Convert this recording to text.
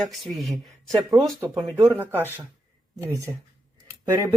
Як свіжі. Це просто помідорна каша. Дивіться.